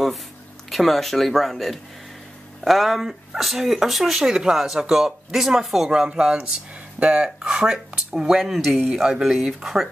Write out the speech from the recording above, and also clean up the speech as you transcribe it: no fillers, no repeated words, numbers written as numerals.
Of commercially branded. So I just want to show you the plants I've got. These are my foreground plants. They're Crypt Wendtii, I believe.